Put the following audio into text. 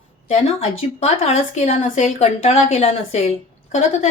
त्यानं अजिबात आळस केला नसेल, कंटाळा केला नसेल. खरं तर.